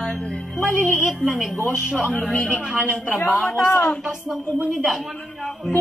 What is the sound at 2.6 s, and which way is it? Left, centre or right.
Speech, centre.